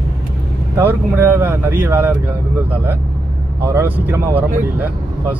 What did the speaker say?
தவிர்க்க முடியாத நிறைய வேலை இருந்ததால் அவரால் சீக்கிரமாக வர முடியல. ஃபர்ஸ்ட்.